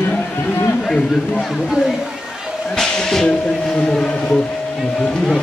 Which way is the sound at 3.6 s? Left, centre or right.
Centre.